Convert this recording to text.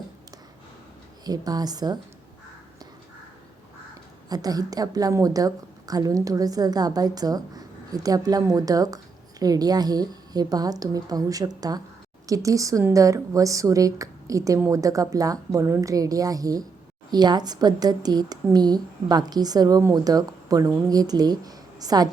हे पहा असं. आता इथे आपला मोदक खालून थोडंसं दाबायचं. इथे आपला मोदक रेडी आहे. हे पहा, तुम्ही पाहू शकता किती सुंदर व सुरेख इथे मोदक आपला बनवून रेडी आहे. याच पद्धतीत मी बाकी सर्व मोदक बनवून घेतले.